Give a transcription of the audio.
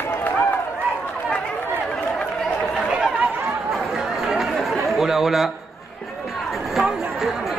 Hola, hola.